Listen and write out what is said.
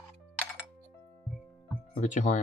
Витягаємо.